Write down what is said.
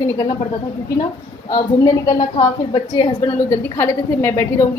निकलना पड़ता था, क्योंकि ना घूमने निकलना था, फिर बच्चे हस्बैंड लोग जल्दी खा लेते थे, मैं बैठी रहूँगी।